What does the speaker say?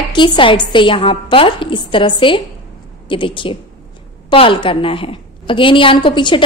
की साइड से यहाँ पर इस तरह से ये देखिए पर्ल करना है। अगेन यार्न को पीछे।